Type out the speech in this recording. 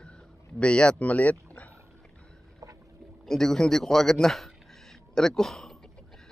Beyat, maliit. Hindi ko kagad na. Aray ko.